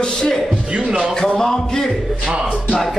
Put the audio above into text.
Shit. You know. Come on, get it. Huh. Like.